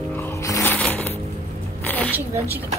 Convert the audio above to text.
면치기, 면치기.